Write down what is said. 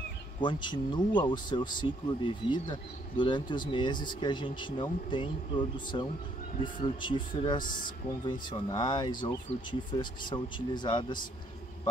Continua o seu ciclo de vida durante os meses que a gente não tem produção de frutíferas convencionais ou frutíferas que são utilizadas.